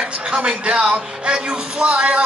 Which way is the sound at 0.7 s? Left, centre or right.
Right.